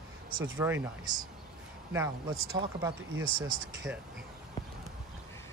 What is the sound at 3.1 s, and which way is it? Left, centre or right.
Speech, right.